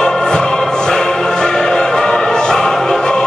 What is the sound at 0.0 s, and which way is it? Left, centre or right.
Music, centre.